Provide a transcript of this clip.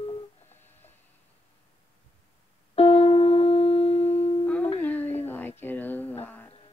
I know you like it a lot.